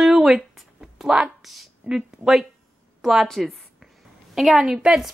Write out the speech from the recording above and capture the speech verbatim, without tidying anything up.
Blue with blotch, with white blotches. I got a new bed.